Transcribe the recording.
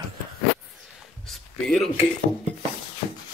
Spero che.